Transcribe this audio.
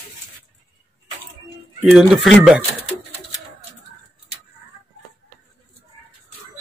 இது வந்து frill back.